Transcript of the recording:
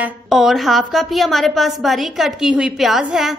और half cup ही हमारे पास बारीक कट की हुई प्याज है।